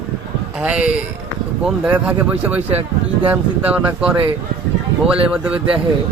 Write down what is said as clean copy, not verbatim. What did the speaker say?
হ্যাঁ, কোন ধারে থাকে বসে বসে কি ধ্যান চিন্তা ভাবনা করে মোবাইলের মাধ্যমে দেখে।